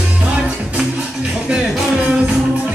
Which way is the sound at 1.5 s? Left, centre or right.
Centre.